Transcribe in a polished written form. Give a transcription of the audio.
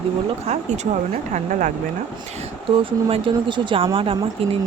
বললো খা, কিছু হবে না, ঠান্ডা লাগবে না। তো সোনুমায়ের জন্য কিছু জামা টামা কিনে।